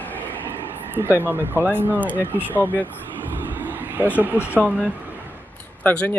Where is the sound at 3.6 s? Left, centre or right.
Right.